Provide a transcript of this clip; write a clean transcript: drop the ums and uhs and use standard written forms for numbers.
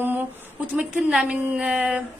وتمكنا من